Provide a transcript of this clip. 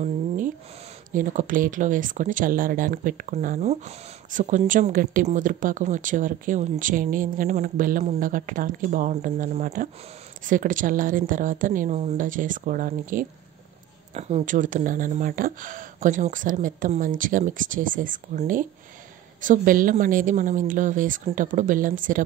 నేను ఒక ప్లేట్లో వేసుకొని చల్లారడానికి పెట్టుకున్నాను. సో కొంచెం గట్టి ముదురుపాకం వచ్చే వరకే ఉంచేయండి, ఎందుకంటే మనకు బెల్లం ఉండకట్టడానికి బాగుంటుందన్నమాట. సో ఇక్కడ చల్లారిన తర్వాత నేను ఉండ చేసుకోవడానికి చూడుతున్నాను అనమాట. కొంచెం ఒకసారి మెత్తం మంచిగా మిక్స్ చేసేసుకోండి. సో బెల్లం అనేది మనం ఇందులో వేసుకునేటప్పుడు బెల్లం సిరప్.